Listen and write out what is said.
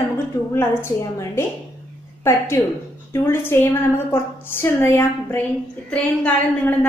നമുക്ക് ടൂളിൽ അത് ചെയ്യാൻ വേണ്ടി പറ്റുള്ളൂ. ടൂളിൽ ചെയ്യുമ്പോൾ നമുക്ക് കുറച്ച് എന്താ ചെയ്യാം, ബ്രെയിൻ ഇത്രയും കാലം നിങ്ങൾ എന്താ